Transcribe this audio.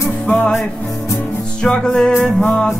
5, struggling hard.